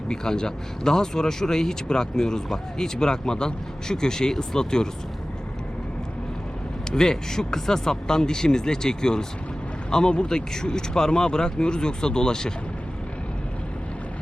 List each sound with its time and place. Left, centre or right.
0.1 s speech: left
6.9 s speech: left